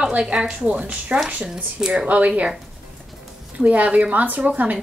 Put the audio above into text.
Like actual instructions here. Oh, wait, here. We have your monster will come in